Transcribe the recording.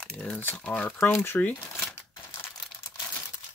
Is our Chrome Tree.